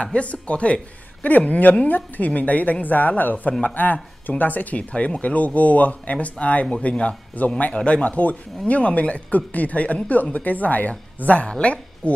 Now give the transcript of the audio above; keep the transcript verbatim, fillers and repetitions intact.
Hết sức có thể. Cái điểm nhấn nhất thì mình đấy đánh giá là ở phần mặt A, chúng ta sẽ chỉ thấy một cái logo em ét i, một hình rồng mẹ ở đây mà thôi. Nhưng mà mình lại cực kỳ thấy ấn tượng với cái giải giả led của.